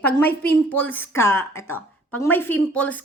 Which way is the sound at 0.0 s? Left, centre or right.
Centre.